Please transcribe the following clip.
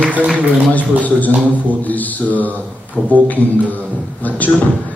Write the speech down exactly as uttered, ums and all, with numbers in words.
Thank you very much, Professor General, for this uh, provoking uh, lecture.